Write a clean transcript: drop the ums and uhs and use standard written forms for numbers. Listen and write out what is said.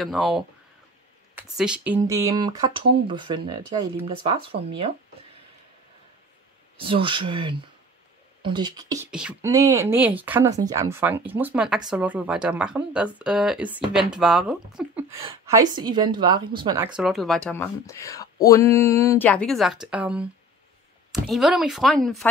Genau sich in dem Karton befindet. Ja, ihr Lieben, das war's von mir. So schön. Und nee, ich kann das nicht anfangen. Ich muss mein Axolotl weitermachen. Das ist Eventware. Heiße Eventware. Ich muss mein Axolotl weitermachen. Und ja, wie gesagt, ich würde mich freuen, falls